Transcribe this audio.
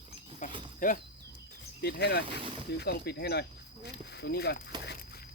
ไปเธอ ปิดให้หน่อยถือกล้องปิดให้หน่อย ตรงนี้ก่อน